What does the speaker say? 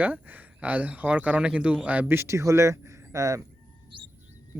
আর হওয়ার কারণে কিন্তু বৃষ্টি হলে।